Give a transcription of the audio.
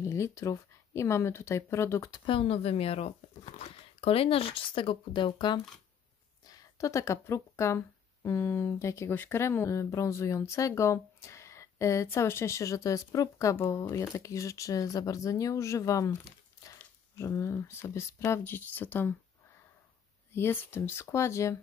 I mamy tutaj produkt pełnowymiarowy. Kolejna rzecz z tego pudełka to taka próbka jakiegoś kremu brązującego. Całe szczęście, że to jest próbka, bo ja takich rzeczy za bardzo nie używam. Możemy sobie sprawdzić, co tam jest w tym składzie.